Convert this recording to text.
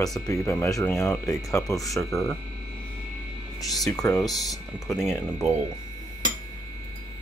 Recipe by measuring out a cup of sugar, sucrose, and putting it in a bowl.